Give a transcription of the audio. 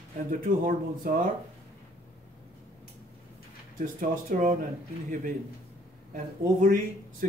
And the two hormones are testosterone and inhibin. And ovary